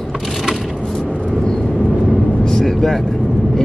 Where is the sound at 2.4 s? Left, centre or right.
Centre.